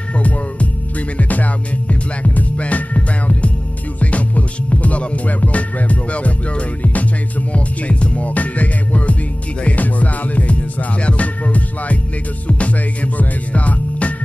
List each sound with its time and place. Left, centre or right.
1.1 s music: left